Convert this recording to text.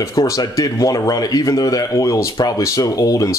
Of course, I did want to run it, even though that oil is probably so old and